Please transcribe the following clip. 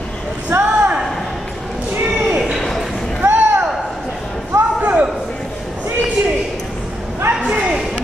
San, Shi, Go, Roku, Shichi, Hachi.